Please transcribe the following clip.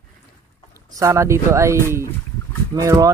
Sana dito ay meron.